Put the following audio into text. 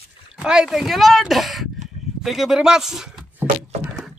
Ay, thank you, Lord. Thank you very much.